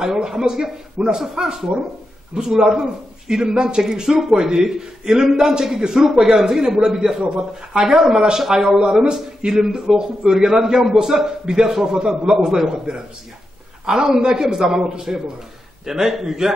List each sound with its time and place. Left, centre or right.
0.0 s speech: centre